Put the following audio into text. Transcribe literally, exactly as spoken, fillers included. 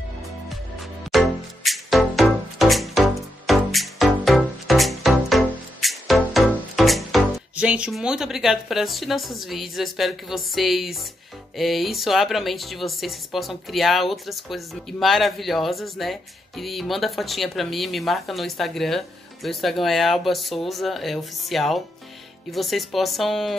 Gente, muito obrigada por assistir nossos vídeos. Eu espero que vocês, é, isso abra a mente de vocês, vocês possam criar outras coisas maravilhosas, né? E manda fotinha pra mim, me marca no Instagram. Meu Instagram é Alba Souza, é oficial. E vocês possam